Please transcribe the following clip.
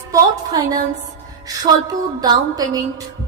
Spot finance, স্বল্প down payment.